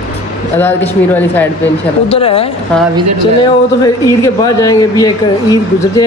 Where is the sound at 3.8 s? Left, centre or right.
Centre.